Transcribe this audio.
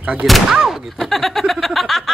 Kaget. Au gitu.